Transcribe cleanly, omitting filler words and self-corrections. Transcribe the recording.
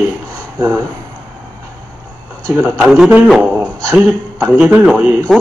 지금 단계별로 설립 단계별로 이.